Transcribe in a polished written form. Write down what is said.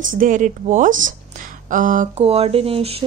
There it was coordination.